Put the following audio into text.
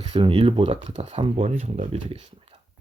X는 1보다 크다. 3번이 정답이 되겠습니다.